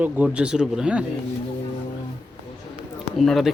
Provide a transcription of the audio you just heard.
গর্জিয়াসের উপরে, হ্যাঁ, ওনারা।